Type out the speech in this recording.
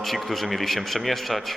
Ci, którzy mieli się przemieszczać.